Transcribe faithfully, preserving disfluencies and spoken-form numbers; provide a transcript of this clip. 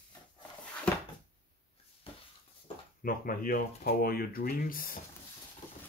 Nochmal hier Power Your Dreams.